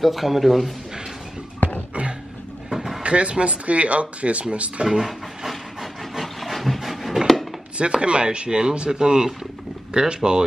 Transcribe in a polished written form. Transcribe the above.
Dat gaan we doen. Christmas tree, ook Christmas tree. Er zit geen muisje in, er zit een kerstbal.